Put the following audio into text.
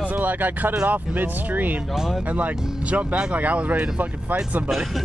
So like I cut it off midstream and like jumped back like I was ready to fucking fight somebody.